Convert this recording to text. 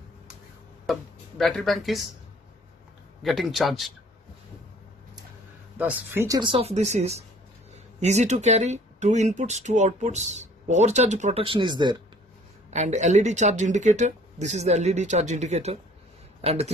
The battery bank is getting charged. The features of this is easy to carry, two inputs, two outputs, overcharge protection is there, and LED charge indicator. This is the LED charge indicator, and